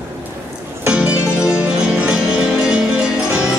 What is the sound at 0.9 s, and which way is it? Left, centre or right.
Music, centre.